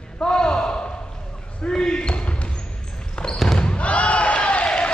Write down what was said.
4, 3.